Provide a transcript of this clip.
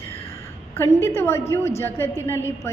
ಖಂಡಿತವಾಗಿಯೂ ಜಗತ್ತಿನಲ್ಲಿ.